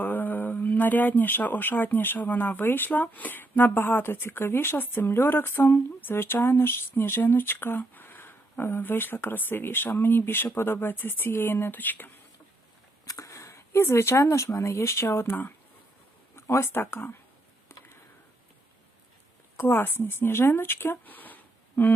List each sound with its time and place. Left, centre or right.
0.0 s speech: left
13.1 s speech: left
16.3 s speech: left
19.5 s speech: left